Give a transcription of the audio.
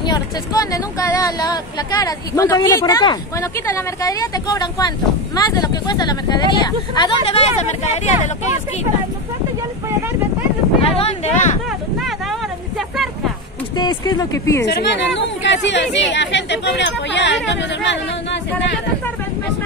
Señor, se esconde, nunca da la cara. Y cuando nunca viene por acá. Cuando quitan la mercadería te cobran ¿cuánto? Más de lo que cuesta la mercadería. ¿A dónde va esa mercadería de lo que ellos quitan? Nosotros ya les voy a dar vender. ¿A dónde va? Nada, ahora ni se acerca. ¿Ustedes qué es lo que piden? Su hermano nunca ha sido así, a gente pobre apoyar, en cambio su hermano no hace nada.